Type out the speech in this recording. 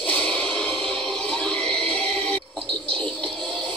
To take.